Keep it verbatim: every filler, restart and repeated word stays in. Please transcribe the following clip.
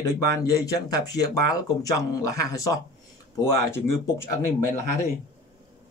ដូចបាននិយាយអញ្ចឹងថាព្យាបាលកុំចង់លះឲ្យសោះ ព្រោះអាជំងឺពុកឆ្អឹងនេះមិនមែនលះទេ។